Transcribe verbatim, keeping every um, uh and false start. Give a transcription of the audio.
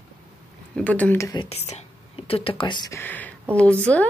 Будемо дивитися. І тут така лоза.